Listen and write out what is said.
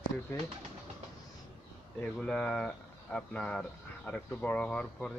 পেঁপে এগুলা আপনার আরেকটু বড় হওয়ার পরে।